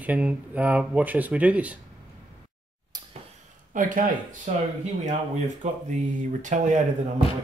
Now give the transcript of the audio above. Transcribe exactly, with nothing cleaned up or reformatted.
Can uh, watch as we do this. Okay, so here we are. We've got the Retaliator that I'm working.